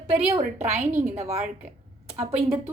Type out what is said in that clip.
பெரிய ஒரு ட்ரைனிங் இந்த வாழ்க்கை. அப்போ இந்த